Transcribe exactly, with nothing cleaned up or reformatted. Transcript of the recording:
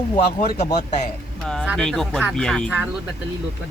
หัวโคตรกับบอแตก มานี่ก็ขวดเบียร์อีก ชาร์จรถแบตเตอรี่รถก็